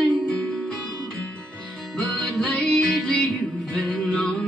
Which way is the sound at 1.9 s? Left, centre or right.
Centre.